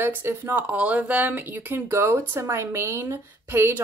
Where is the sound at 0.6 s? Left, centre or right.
Centre.